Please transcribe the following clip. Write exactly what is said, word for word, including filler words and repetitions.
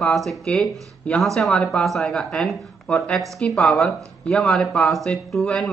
पास है k, यहाँ से हमारे पास आएगा n और x की पावर ये हमारे पास है टू एन।